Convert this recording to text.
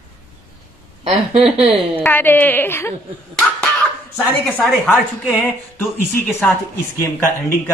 अरे सारे के सारे हार चुके हैं। तो इसी के साथ इस गेम का एंडिंग।